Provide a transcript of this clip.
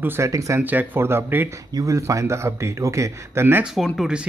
To settings and check for the update, you will find the update. Okay, the next phone to receive